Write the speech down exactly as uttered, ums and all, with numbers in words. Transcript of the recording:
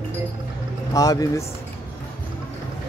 Abimiz.